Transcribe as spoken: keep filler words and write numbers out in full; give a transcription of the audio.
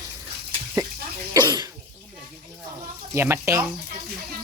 อย่ามาแต่ง